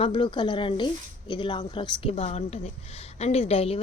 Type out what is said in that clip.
Blue colour అండి. ఇది long ఫ్రాక్స్కి బాగుంటుంది. అండ్ ఇది డైలీ.